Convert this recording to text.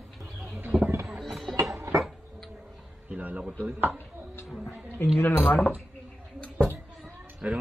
Kilala ko to eh. Inyo na naman.